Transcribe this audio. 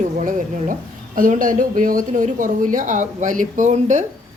രൂപയോളം വരുന്നുള്ളൂ. അതുകൊണ്ട് അതിന്റെ ഉപയോഗത്തിന് ഒരു കുറവില്ല. വലിപ്പമുണ്ട്.